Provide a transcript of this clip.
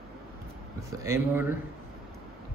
With the A motor.